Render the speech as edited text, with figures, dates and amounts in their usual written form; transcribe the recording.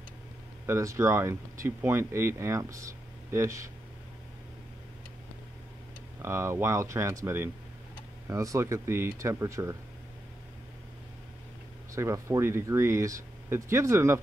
that it's drawing, 2.8 amps-ish while transmitting. Now let's look at the temperature. It's like about 40 degrees. It gives it enough